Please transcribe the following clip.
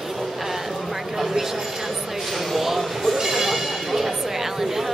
Markham Regional Councillor Jim Lee, Councillor Alan Ho,